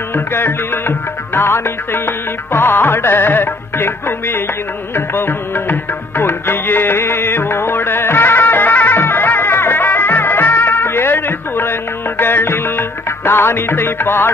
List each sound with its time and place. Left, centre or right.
0.1 s music: left